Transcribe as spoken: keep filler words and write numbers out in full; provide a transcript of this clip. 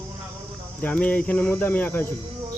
দিয়ে আমি এইখানের মধ্যে আমি একাই ছিলাম।